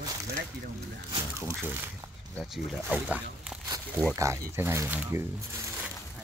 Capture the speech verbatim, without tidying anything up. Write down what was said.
Không sửa gì hết, giá trị là ẩu tả của cải thế này mà giữ.